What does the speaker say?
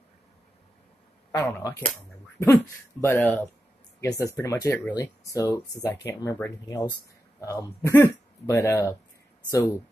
I don't know, I can't remember. But I guess that's pretty much it, really. So, since I can't remember anything else, so.